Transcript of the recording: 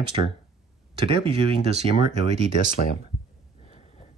Hamster. Today I'll be viewing this Yimmer LED desk lamp.